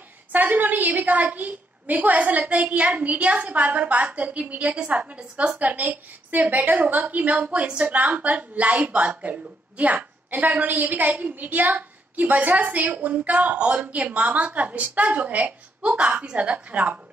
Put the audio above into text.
साथ ही उन्होंने ये भी कहा कि मेरे को ऐसा लगता है कि यार मीडिया से बार बार बात करके मीडिया के साथ में डिस्कस करने से बेटर होगा कि मैं उनको इंस्टाग्राम पर लाइव बात कर लूं। जी हाँ, इनफैक्ट उन्होंने ये भी कहा कि मीडिया की वजह से उनका और उनके मामा का रिश्ता जो है वो काफी ज्यादा खराब हो रहा है।